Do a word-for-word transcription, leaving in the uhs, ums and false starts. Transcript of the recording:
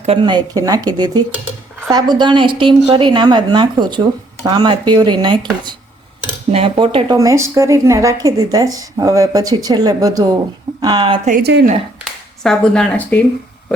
કરી નાખી નાખી દીધી. સાબુદાણા સ્ટીમ કરીને આમાં જ નાખું છું, તો આમાં જ પ્યુરી નાખી છે ને પોટેટો મેશ કરીને રાખી દીધા છે. હવે પછી છેલ્લે બધું આ થઈ જાય ને સાબુદાણા સ્ટીમ.